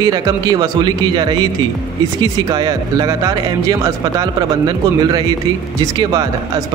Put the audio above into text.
रकम की वसूली की जा रही थी। इसकी शिकायत लगातार एमजीएम अस्पताल प्रबंधन को मिल रही थी, जिसके बाद।